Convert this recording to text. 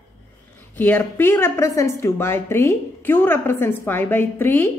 Here P represents 2 by 3, Q represents 5 by 3.